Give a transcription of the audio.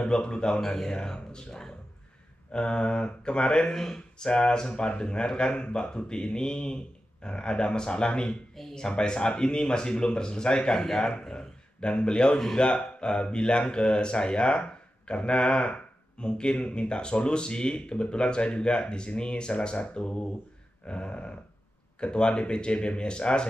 20 tahunan ya. 20 tahun. Kemarin saya sempat dengar kan Mbak Tuti ini ada masalah nih. Sampai saat ini masih belum terselesaikan kan. Dan beliau juga bilang ke saya karena mungkin minta solusi. Kebetulan saya juga di sini salah satu ketua DPC BMSA.